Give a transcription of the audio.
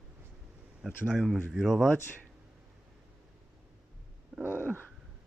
Zaczynają już wirować.